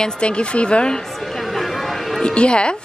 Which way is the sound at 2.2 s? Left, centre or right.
Left.